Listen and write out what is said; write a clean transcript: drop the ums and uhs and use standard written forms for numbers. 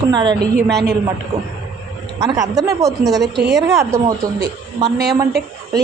ఉన్నాడండి ఇమాన్యుల్ మటుకు. మనకు అర్థమైపోతుంది కదా, క్లియర్గా అర్థమవుతుంది. మొన్న ఏమంటే.